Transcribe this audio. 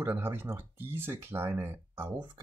Dann habe ich noch diese kleine Aufgabe.